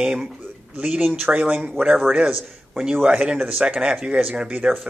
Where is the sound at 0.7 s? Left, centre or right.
Right.